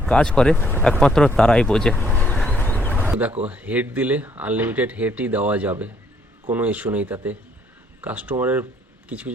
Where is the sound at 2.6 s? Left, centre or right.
Left.